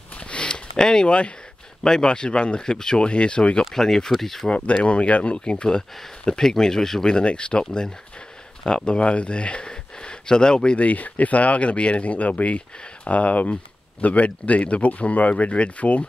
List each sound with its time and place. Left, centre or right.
0.3 s a sound: left
1.0 s speech: left
1.8 s speech: centre
3.7 s speech: centre
4.5 s speech: left
8.6 s speech: left
10.8 s speech: left